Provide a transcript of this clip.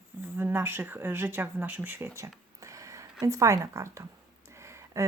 w naszych życiach, w naszym świecie. Więc fajna karta.